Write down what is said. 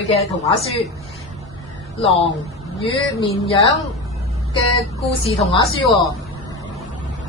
嘅童話書《狼與綿羊》嘅故事童話書喎。